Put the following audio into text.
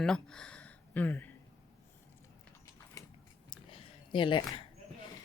เนาะ เนี่ยแหละ